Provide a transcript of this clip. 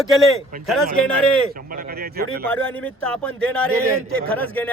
केले, खरंच घेणारे. 100% द्यायचे गुढी आपल्याला. पाडव्यानिमित्त आपण देणारे ते खरंच घेणार.